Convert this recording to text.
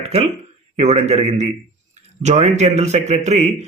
ఇవ్వడం జరిగింది. Joint general secretary.